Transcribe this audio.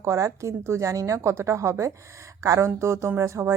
করার, কিন্তু জানি না কতটা হবে, কারণ তো তোমরা সবাই।